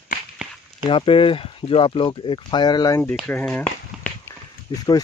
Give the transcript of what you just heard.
यहाँ पे जो आप लोग एक फायर लाइन देख रहे हैं, इसको।